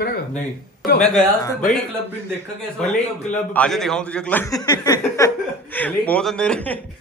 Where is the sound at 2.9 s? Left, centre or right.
Centre.